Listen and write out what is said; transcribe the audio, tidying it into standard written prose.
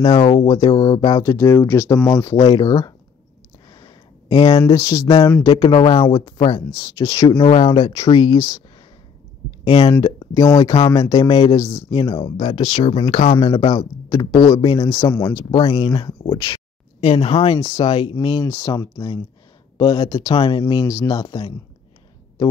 Know what they were about to do just a month later. And it's just them dicking around with friends, just shooting around at trees. And the only comment they made is, you know, that disturbing comment about the bullet being in someone's brain, which in hindsight means something, but at the time it means nothing. There